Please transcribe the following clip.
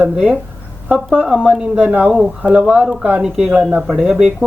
ಅಂದರೆ ಅಪ್ಪ ಅಮ್ಮನಿಂದ ನಾವು ಹಲವಾರು ಕಾಣಿಕೆಗಳನ್ನು ಪಡೆಯಬೇಕು.